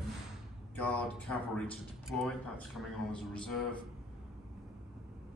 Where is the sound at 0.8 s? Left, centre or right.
Centre.